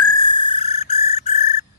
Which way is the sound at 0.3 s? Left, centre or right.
Centre.